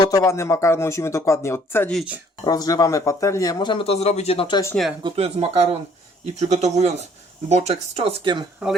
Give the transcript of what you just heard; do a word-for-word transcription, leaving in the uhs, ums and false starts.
Gotowany makaron musimy dokładnie odcedzić. Rozgrzewamy patelnię. Możemy to zrobić jednocześnie, gotując makaron i przygotowując boczek z czosnkiem, ale